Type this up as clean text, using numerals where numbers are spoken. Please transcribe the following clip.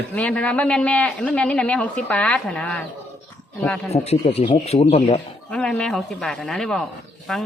แม่นเพิ่นว่าบ่แม่นแม่ บ่แม่นนี่นะแม่ 60 บาทเท่านั้นว่า เพิ่นว่าเท่านั้น 60 ก็สิ 60 เท่านั้นแหละ บ่แม่นแม่ 60 บาทเท่านั้นเลยบอกฟัง